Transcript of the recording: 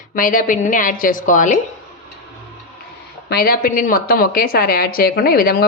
మైదా పిండిని యాడ్ చేసుకోవాలి. మైదా పిండిని మొత్తం ఒకేసారి యాడ్ చేయకుండా ఈ విధంగా.